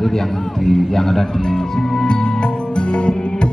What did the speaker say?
Yang ada di.